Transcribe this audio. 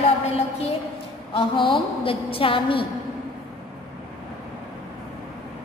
આપણે લખીએ અહમ ગચ્છામિ.